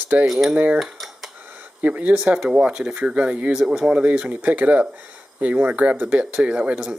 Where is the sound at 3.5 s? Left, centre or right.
Centre.